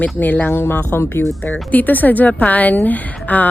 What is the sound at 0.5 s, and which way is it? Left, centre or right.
Speech, left.